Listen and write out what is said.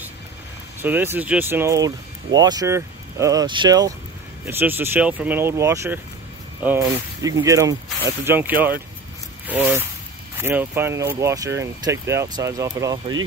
So this is just an old washer shell. It's just a shell from an old washer. You can get them at the junkyard, or, you know, find an old washer and take the outsides off it off, or you